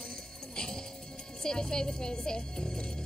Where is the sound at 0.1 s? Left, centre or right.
Left.